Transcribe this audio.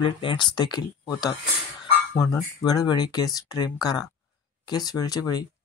Split ends देखील होतात. म्हणून वेळोवेळी केस ट्रिम करा. केस वेळच्या वेळी.